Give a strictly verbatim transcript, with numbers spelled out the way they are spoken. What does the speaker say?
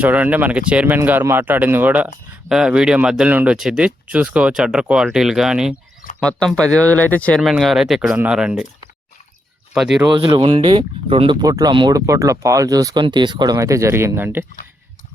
చూడండి, మనకి చైర్మన్ గారు మాట్లాడింది కూడా ఆ, వీడియో మధ్యలో నుండి వచ్చింది, చూసుకోవచ్చు. అడ్డర్ క్వాలిటీలు కానీ మొత్తం పది రోజులు అయితే చైర్మన్ గారు అయితే ఇక్కడ ఉన్నారండి. పది రోజులు ఉండి రెండు పూట్ల మూడు పూట్ల పాలు చూసుకొని తీసుకోవడం అయితే జరిగిందండి.